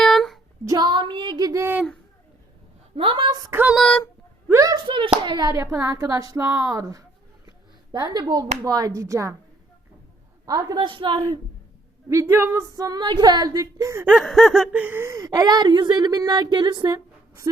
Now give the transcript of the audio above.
Camiye gidin. Namaz kılın. Bir sürü şeyler yapın arkadaşlar. Ben de bol bol dua edeceğim. Arkadaşlar, videomuz sonuna geldik. Eğer 150 bin like gelirse.